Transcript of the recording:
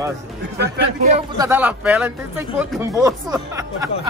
Tá que eu puta da lapela, não tem 100 conto no bolso.